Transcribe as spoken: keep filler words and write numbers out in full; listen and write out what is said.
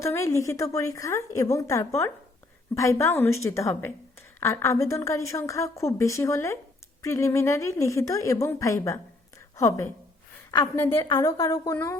প্রথমে লিখিত পরীক্ষা এবং তারপর ভাইবা অনুষ্ঠিত হবে। আর আবেদনকারী সংখ্যা খুব বেশি হলে প্রিলিমিনারি, লিখিত এবং ভাইবা হবে। আপনাদের আরও কারো কোনো।